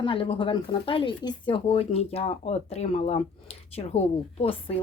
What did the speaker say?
Каналі Луговенко Наталії, і сьогодні я отримала чергову посилку.